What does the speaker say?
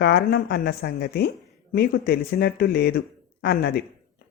కారణం అన్న సంగతి మీకు తెలిసినట్టు లేదు అన్నది.